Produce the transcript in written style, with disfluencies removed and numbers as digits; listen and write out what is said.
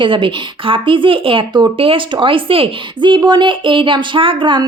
যাবে। খাতি যে এত টেস্ট হয়েছে, জীবনে এইরাম শাক।